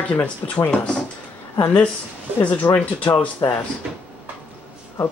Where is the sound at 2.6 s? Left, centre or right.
Left.